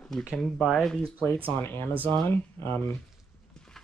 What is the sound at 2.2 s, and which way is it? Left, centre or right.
Speech, left.